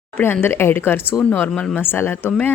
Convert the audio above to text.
આપણે અંદર એડ કરશું નોર્મલ મસાલા. તો મેં